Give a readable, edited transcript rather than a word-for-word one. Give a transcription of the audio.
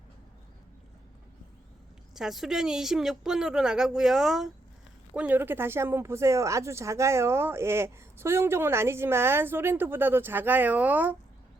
자, 수련이 26분으로 나가고요. 꽃 요렇게 다시 한번 보세요. 아주 작아요. 예, 소형종은 아니지만 소렌토보다도 작아요.